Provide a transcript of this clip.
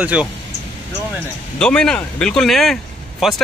से हो? 2 महीने। 2 महीना, बिल्कुल नया है, फर्स्ट।